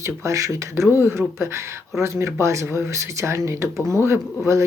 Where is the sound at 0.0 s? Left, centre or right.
Right.